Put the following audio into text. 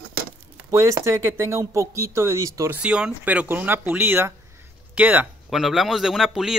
Puede ser que tenga un poquito de distorsión, pero con una pulida queda. Cuando hablamos de una pulida,